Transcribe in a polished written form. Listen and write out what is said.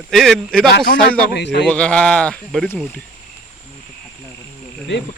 ए, हे दाखव, साईज दाखव. हे बघा, हा बरीच मोठी.